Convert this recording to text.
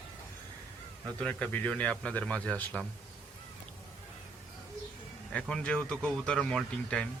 নতুন একটা ভিডিও নিয়ে আপনাদের মাঝে আসলাম। এখন যেহেতু কবুতরের মল্টিং টাইম,